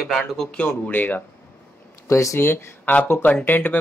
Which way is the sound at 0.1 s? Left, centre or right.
Centre.